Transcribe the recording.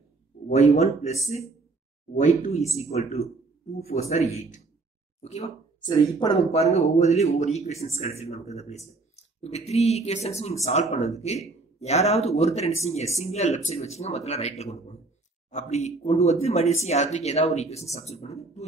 Y1 plus y2 is equal to 2 4 are 8. ஓகேவா? சரி, இப்போ நமக்கு பாருங்க, ஒவ்வொரு இதுலேயும் ஒவ்வொரு ஈக்குவேஷன்ஸ் கிடைச்சிருக்கு நமக்கு இந்த பிளேஸ்ல. இப்போ த்ரீ ஈக்குவேஷன்ஸ் நீங்கள் சால்வ் பண்ணதுக்கு யாராவது ஒருத்தர் என்ன செய்யுங்க, சிங்கிளாக லெஃப்ட் சைடு வச்சுக்கோங்க, மற்ற ரைட்டில் கொண்டு போங்க. அப்படி கொண்டு வந்து மறுபடியும் அதுக்கு ஏதாவது ஒரு ஈக்குவேஷன் சப்ஸ்டிட் பண்ணுங்க. டூ.